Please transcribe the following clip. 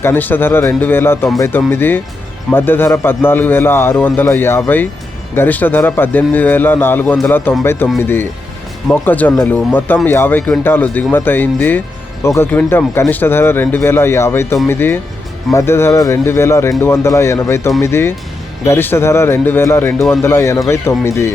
కనిష్ట ధర 2099, మధ్య ధర 14,650, గరిష్ట ధర 18,499. మొక్కజొన్నలు మొత్తం 50 క్వింటాలు దిగుమతి అయింది. ఒక క్వింటం కనిష్ట ధర 2059, మధ్య ధర 2289, గరిష్ట ధర 2289.